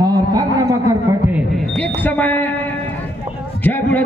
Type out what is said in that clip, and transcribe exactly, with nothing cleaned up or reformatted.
और कारनामा कर बैठे। एक समय जय।